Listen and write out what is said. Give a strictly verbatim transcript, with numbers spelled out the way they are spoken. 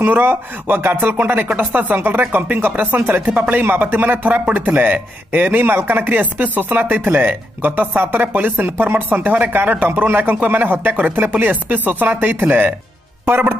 ନୁର ଓ ଗାଜଲକୋଣ୍ଡା ନିକଟସ୍ଥ ଜଙ୍ଗଲରେ combing operation ଚାଲିଥିବା ବେଳେ ମାଓବାଦୀମାନେ ଧରାପଡ଼ିଥିଲେ। ଏନେଇ ମାଲକାନଗିରି ଏସ୍ପି ସୂଚନା ଦେଇଥିଲେ। ଗତ ସାତରେ ପୋଲିସ ଇନଫର୍ମର ସନ୍ଦେହରେ ଗାଁର ଡମ୍ବରୁ ନାୟକଙ୍କୁ ଏମାନେ ହତ୍ୟା କରିଥିଲେ ବୋଲି ଏସ୍ପି ସୂଚନା ଦେଇଥିଲେ। ପରବର୍ତ୍ତୀ।